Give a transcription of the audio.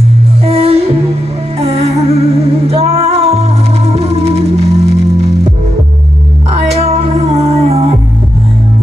In and out. I.